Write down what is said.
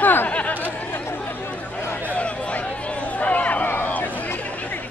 Huh.